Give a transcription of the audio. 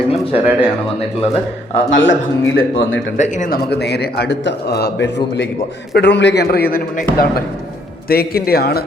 ചെറയുടെയാണ് വന്നിട്ടുള്ളത്. നല്ല ഭംഗിയിൽ വന്നിട്ടുണ്ട്. ഇനി നമുക്ക് നേരെ അടുത്ത ബെഡ്റൂമിലേക്ക് പോകാം. ബെഡ്റൂമിലേക്ക് എന്റർ ചെയ്യുന്നതിന് മുന്നേ ഇതാണ്ട് തേക്കിന്റെയാണ്.